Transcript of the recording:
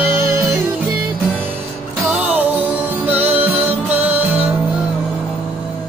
Oh, mama.